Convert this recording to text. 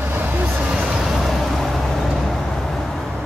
Who's this?